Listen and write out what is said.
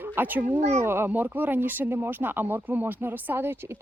А чому моркву раніше не можна, а моркву можна розсаду? І